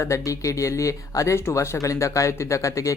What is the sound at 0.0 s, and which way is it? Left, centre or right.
Speech, left.